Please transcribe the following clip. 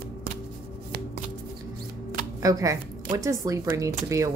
Okay, what does Libra need to be aware